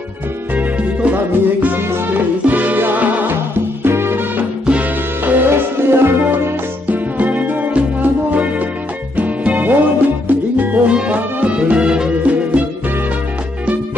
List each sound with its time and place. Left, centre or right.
0.6 s music: right
6.9 s music: right
10.9 s music: centre